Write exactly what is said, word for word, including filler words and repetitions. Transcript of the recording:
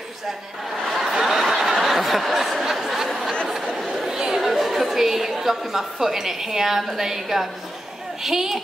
Could be dropping my foot in it here, but there you go. He